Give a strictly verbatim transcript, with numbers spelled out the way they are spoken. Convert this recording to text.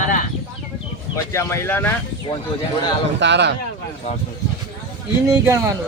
પચાસ મહિલાના. તારા. ઈ નહીં ગણવાનું.